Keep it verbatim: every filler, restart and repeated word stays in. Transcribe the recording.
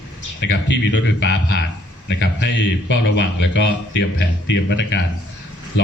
นะครับที่มีรถไฟฟ้าผ่านนะครับ ให้เฝ้าระวังแล้วก็เตรียมแผนเตรียมมาตรการ